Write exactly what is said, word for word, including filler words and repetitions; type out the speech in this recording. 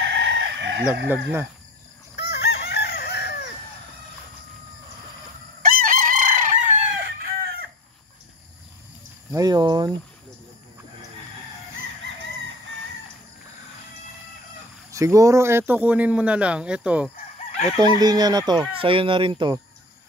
Naglaglag na. Ngayon, siguro eto kunin mo na lang. Ito. Etong linya na to, sa'yo na rin to.